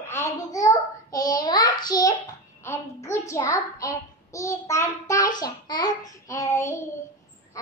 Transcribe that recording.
And do a chip and good job and Tasha and.